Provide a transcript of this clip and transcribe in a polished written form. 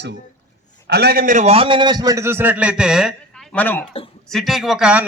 అలాగే మీరు వామ్ ఇన్వెస్ట్మెంట్ చూసినట్లయితే మనం సిటీకి ఒక